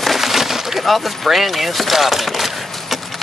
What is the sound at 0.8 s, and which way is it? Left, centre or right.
Speech, centre.